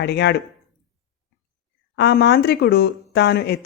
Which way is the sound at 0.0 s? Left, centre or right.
Left.